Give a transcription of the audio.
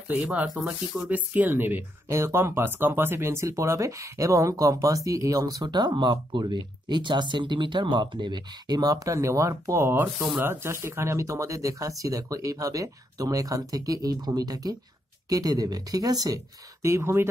তো এবার তোমরা কি করবে, স্কেল নেবে, কম্পাসে পেন্সিল পড়াবে এবং কম্পাস দিয়ে এই অংশটা মাপ করবে, এই 4 সেন্টিমিটার মাপ নেবে। এই মাপটা নেওয়ার পর তোমরা জাস্ট এখানে আমি তোমাদের দেখাচ্ছি, দেখো এইভাবে তোমরা এখান থেকে এই ভূমিটাকে কেটে দেবে, ঠিক আছে? তো এই ভূমিটা